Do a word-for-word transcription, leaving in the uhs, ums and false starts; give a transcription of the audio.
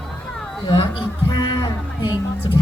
เหลืออีกแค่เพลงสุด